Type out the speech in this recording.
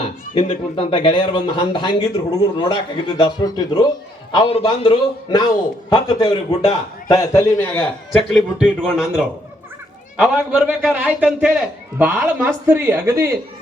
ಹಿಂದೆ ಕುಂತಂತ ಗೆಳೆಯರು ಬಂದು ಹಂಗಿದ್ರು ಹುಡುಗರು ನೋಡಾಕ ದಸ್ಪುಷ್ಟಿದ್ರು. ಅವ್ರು ಬಂದ್ರು, ನಾವು ಹತ್ತತೇವ್ರಿ ಗುಡ್ಡ, ತಲಿ ಮ್ಯಾಗ ಚಕ್ಲಿ ಬುಟ್ಟಿ ಇಟ್ಕೊಂಡು ಅಂದ್ರ ಅವ್ರು. ಅವಾಗ ಬರ್ಬೇಕಾದ್ರೆ ಆಯ್ತಂತೇಳಿ ಬಾಳ ಮಸ್ತ್ ರೀ ಅಗದಿ.